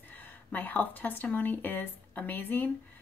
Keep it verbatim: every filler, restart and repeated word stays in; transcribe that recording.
My health testimony is amazing.